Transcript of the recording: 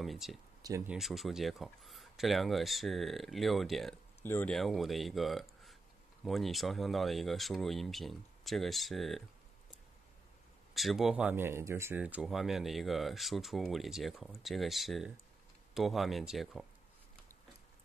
米监听输出接口。这两个是6.6.5的一个模拟双声道的一个输入音频，这个是直播画面，也就是主画面的一个输出物理接口，这个是多画面接口。